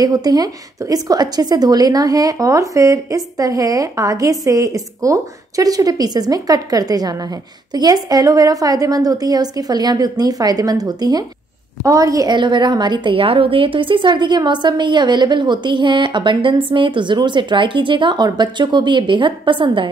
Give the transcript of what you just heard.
होते हैं। तो इसको अच्छे से धो लेना है और फिर इस तरह आगे से इसको छोटे छोटे पीसेस में कट करते जाना है। तो yes, aloe vera फ़ायदेमंद होती है, उसकी फलियां भी उतनी ही फ़ायदेमंद होती हैं। और ये एलोवेरा हमारी तैयार हो गई है। तो इसी सर्दी के मौसम में ये अवेलेबल होती है अबंडेंस में, तो ज़रूर से ट्राई कीजिएगा और बच्चों को भी ये बेहद पसंद आए।